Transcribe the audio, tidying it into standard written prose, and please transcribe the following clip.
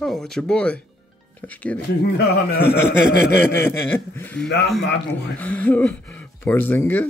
Oh, it's your boy. Josh Giddey. No. Not my boy. Porzingis.